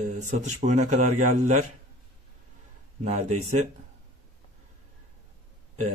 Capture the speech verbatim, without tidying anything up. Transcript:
Satış boyuna kadar geldiler. Neredeyse.